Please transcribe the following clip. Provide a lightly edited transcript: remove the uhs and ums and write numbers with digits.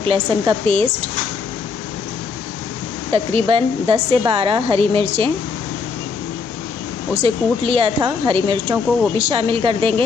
लहसुन का पेस्ट, तकरीबन 10 से 12 हरी मिर्चें, उसे कूट लिया था हरी मिर्चों को, वो भी शामिल कर देंगे।